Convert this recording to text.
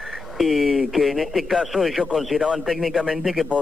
Y que en este caso ellos consideraban técnicamente que